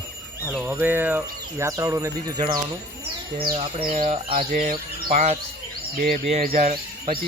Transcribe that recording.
હાલો, હવે યાત્રાળુઓને બીજું જણાવવાનું કે આપણે આજે 5/2/2025.